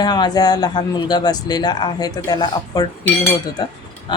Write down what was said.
हा माझा लहान मुलगा बसलेला आहे, तर त्याला ऑकवर्ड फील होत होता.